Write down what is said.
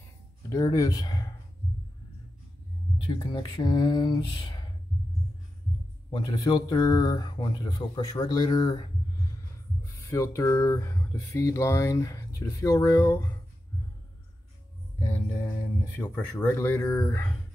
But there it is. Two connections. One to the filter, one to the fuel pressure regulator. Filter, the feed line to the fuel rail, and then the fuel pressure regulator.